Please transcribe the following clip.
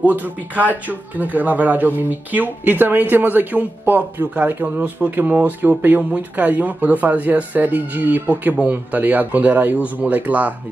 Outro Pikachu, que na verdade é o Mimikyu. E também temos aqui um Popplio, cara, que é um dos meus Pokémons que eu peguei muito carinho quando eu fazia a série de Pokémon, tá ligado? Quando era eu, os moleques lá e